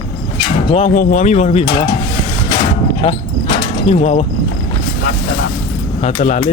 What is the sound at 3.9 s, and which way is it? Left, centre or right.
Speech, left.